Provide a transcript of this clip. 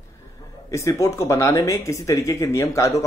इस रिपोर्ट को बनाने में किसी तरीके के नियम कायदों का।